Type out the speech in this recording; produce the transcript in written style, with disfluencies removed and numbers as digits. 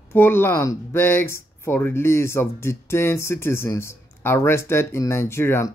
Poland begs for release of detained citizens arrested in Nigeria.